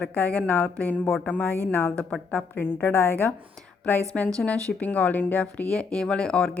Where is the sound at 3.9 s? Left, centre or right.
Left.